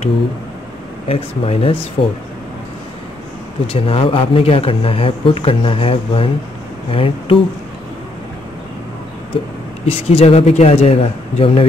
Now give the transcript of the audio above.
2x minus 4। तो जनाब आपने क्या करना है, पुट करना है 1 एंड 2। तो इसकी जगह पे क्या आ जाएगा, जो हमने।